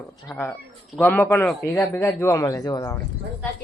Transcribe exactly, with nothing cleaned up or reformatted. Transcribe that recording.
હા, ગામમાં પણ ભેગા ભેગા જ જોવા મળે. જોવો તો આપણે.